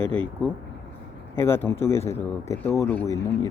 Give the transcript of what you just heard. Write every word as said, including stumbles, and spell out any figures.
내려 있고 해가 동쪽에서 이렇게 떠오르고 있는.